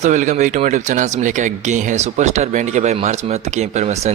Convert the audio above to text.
तो welcome back to my YouTube channel. हम लेकर गए हैं सुपरस्टार बैंड के भाई मार्च मंथ की इंफॉर्मेशन।